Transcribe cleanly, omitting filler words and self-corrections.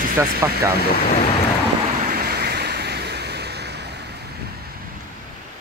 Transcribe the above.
Si sta spaccando.